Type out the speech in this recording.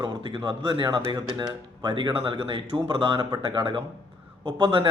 പ്രവർത്തിക്കുന്നു. അത് തന്നെയാണ് അദ്ദേഹത്തിന് പരിഗണന നൽകുന്ന ഏറ്റവും പ്രധാനപ്പെട്ട ഘടകം. ഒപ്പം തന്നെ